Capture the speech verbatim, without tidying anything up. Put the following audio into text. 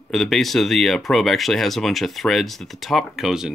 or the base of the uh, probe actually has a bunch of threads that the top goes in.